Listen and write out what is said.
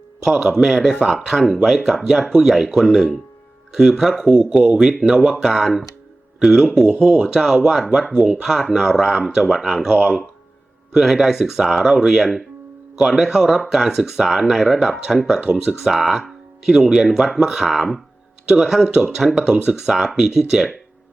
พ่อกับแม่ได้ฝากท่านไว้กับญาติผู้ใหญ่คนหนึ่ง คือพระครูโกวิทนวการ หรือหลวงปู่โฮ่เจ้าวาดวัดวงพาดนารามจังหวัดอ่างทอง เพื่อให้ได้ศึกษาเล่าเรียน ก่อนได้เข้ารับการศึกษาในระดับชั้นประถมศึกษาที่โรงเรียนวัดมะขามจนกระทั่งจบชั้นประถมศึกษาปีที่ 7